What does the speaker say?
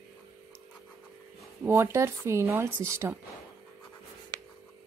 Water phenol system.